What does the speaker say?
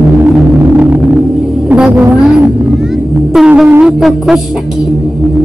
भगवान तुम दोनों को खुश रखे।